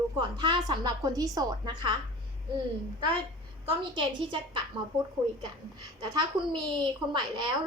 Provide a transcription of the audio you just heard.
ก่อนถ้าสำหรับคนที่โสดนะคะ ก็มีเกณฑ์ที่จะกลับมาพูดคุยกัน แต่ถ้าคุณมีคนใหม่แล้ว